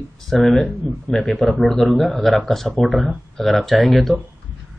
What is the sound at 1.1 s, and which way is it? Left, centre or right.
Speech, centre.